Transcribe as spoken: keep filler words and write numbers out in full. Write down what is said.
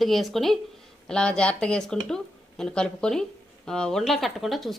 వేసుకుని ఇలా జాగ్రత్తగా వేసుకుంటూ నేను కలుపుకొని ఉండలు కట్టకుండా చూసుకో.